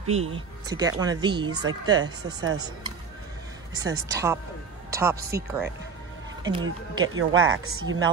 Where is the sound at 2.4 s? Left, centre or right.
Right.